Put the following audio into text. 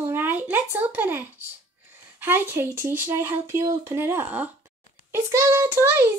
Alright, let's open it. Hi Katie, should I help you open it up? It's Gogo Toys!